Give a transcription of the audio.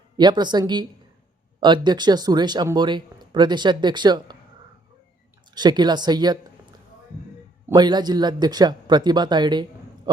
या प्रसंगी अध्यक्ष सुरेश अंबोरे, प्रदेशाध्यक्ष शकिला सय्यद, महिला जिल्हाध्यक्षा प्रतिभा तायडे.